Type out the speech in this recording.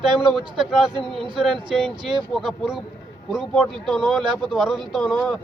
టైంలో ఉచిత cross insurance చేయించి ఒక పురుగుపోట్లతోనో లేకపోతే వరదలతోనో.